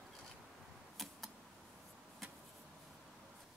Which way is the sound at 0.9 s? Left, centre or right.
Centre.